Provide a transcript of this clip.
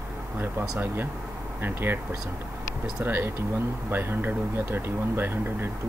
हमारे पास आ गया 98%। इस तरह 81 बाई 100 हो गया, तो 81 बाई 100 इंटू।